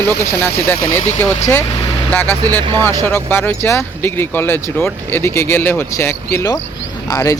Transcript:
লোকেশনে আছি দেখেন, এদিকে হচ্ছে ঢাকা সিলেট মহাসড়ক বারৈচা degree college road, এদিকে গেলে হচ্ছে 1 কিলো। আর এই